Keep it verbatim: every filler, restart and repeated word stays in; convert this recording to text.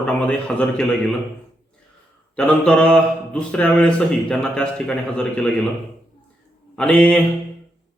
कोर्टामध्ये हजर केलं गेलं. त्यानंतर अ, दुसऱ्या वेळेसही त्यांना त्याच ठिकाणी हजर केलं गेलं आणि.